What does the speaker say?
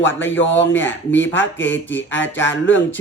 หวัดระยองเนี่ยมีพระเกจิอาจารย์เรื่อง